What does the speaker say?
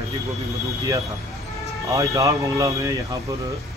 को भी मदऊ किया था। आज डाक बंगला में यहाँ पर।